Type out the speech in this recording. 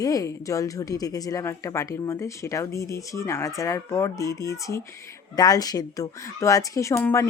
জল ঝরিয়ে রেখেছিলাম একটা বাটির মধ্যে, সেটাও দিয়ে দিয়েছি। নাড়াচাড়ার পর দিয়ে দিয়েছি ডাল সেদ্ধ। তো আজকে সোমবার।